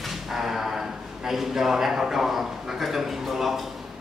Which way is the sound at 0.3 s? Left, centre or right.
Centre.